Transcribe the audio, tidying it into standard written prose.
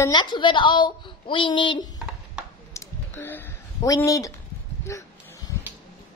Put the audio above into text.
The next video, we need.